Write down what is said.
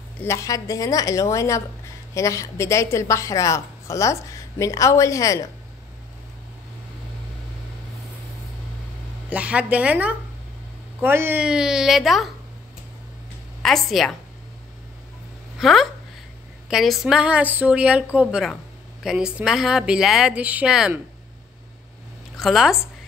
لحد هنا اللي هو هنا بداية البحر اهو، خلاص. من أول هنا لحد هنا كل ده آسيا، ها، كان اسمها سوريا الكبرى، كان اسمها بلاد الشام، خلاص.